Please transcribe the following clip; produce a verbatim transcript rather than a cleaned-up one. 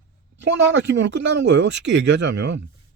폰 하나 키면 끝나는 거예요. 쉽게 얘기하자면.